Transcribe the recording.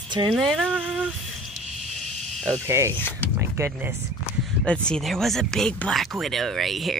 Turn that off. Okay, my goodness. Let's see, there was a big black widow right here.